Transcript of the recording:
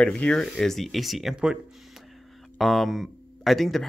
Right over here is the AC input. I think the